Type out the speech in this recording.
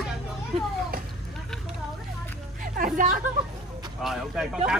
Sao? Rồi ok, có.